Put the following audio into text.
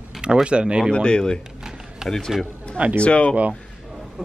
I wish that a Navy one. On the daily. I do too. I do. So, well.